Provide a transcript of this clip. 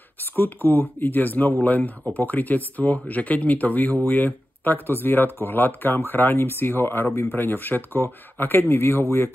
V skutku ide znovu len o pokrytectvo, že keď mi to vyhovuje, tak to zvieratko hladkám, chránim si ho a robím pre ňo všetko a keď mi vyhovuje,